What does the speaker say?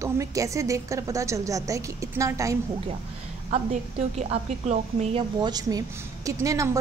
तो हमें कैसे देखकर पता चल जाता है कि इतना टाइम हो गया? आप देखते हो कि आपके क्लॉक में या वॉच में कितने नंबर।